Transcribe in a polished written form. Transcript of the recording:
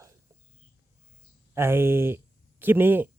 ไอ คลิปนี้